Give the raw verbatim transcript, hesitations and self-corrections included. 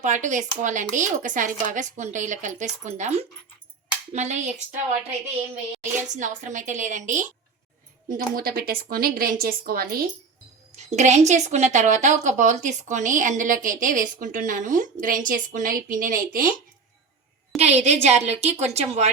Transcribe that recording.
పాటు వేసుకోవాలండి. ఒకసారి బాగా స్పూన్తో ఇలా కలిపేసుకుందాం. మళ్ళీ ఎక్స్ట్రా వాటర్ అయితే ఏం వేయాల్సిన అవసరం అయితే లేదండి. ఇంకా మూత పెట్టేసుకొని గ్రైండ్ చేసుకోవాలి. గ్రైండ్ చేసుకున్న తర్వాత ఒక బౌల్ తీసుకొని అందులోకి అయితే వేసుకుంటున్నాను గ్రైండ్ చేసుకున్న ఈ పిండిని అయితే. ఇంకా ఇదే జార్లోకి కొంచెం వాటర్.